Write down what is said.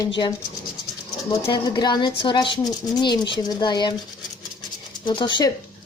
Bo te wygrane coraz mniej mi się wydaje. No to się.